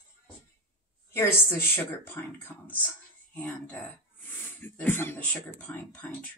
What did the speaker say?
Here's the sugar pine cones, and they're from the sugar pine tree.